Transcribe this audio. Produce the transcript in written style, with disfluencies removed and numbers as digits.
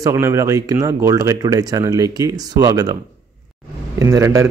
സ്വർണ്ണവില അറിയിക്കുന്ന gold rate today ചാനലിലേക്ക് സ്വാഗതം. ഇന്ന്.